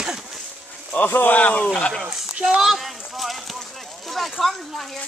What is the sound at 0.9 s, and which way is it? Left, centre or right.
Speech, left.